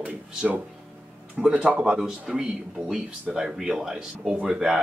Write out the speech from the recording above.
So I'm going to talk about those three beliefs that I realized over that